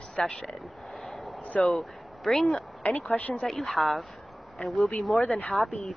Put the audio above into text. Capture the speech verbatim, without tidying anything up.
Session. So bring any questions that you have, and we'll be more than happy.